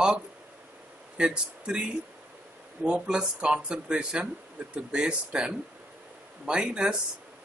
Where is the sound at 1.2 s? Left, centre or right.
Centre.